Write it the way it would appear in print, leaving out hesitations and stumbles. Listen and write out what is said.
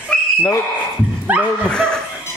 Nope. Nope.